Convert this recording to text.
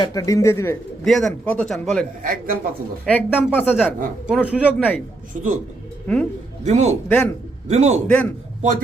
একটা ডিম দিয়ে দিবে, দিয়ে দেন। কত চান বলেন? একদম 5000। একদম 5000? হ্যাঁ। কোনো সুযোগ নাই? সুযোগ। হুম। দিমু। দেন। দিমু। দেন।